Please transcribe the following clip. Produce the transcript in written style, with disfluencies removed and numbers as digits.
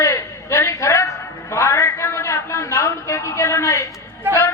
यांनी खरंच महाराष्ट्रामध्ये आपलं नाव केलं नाही तर.